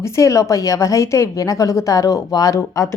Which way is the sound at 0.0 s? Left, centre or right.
Left.